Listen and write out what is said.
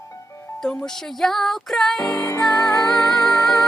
Тому що я Україна.